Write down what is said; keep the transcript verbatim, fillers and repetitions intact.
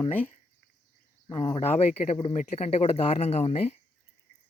ఉన్నాయి. మనం ఒక డాబా ఎక్కేటప్పుడు మెట్ల కంటే కూడా దారుణంగా ఉన్నాయి.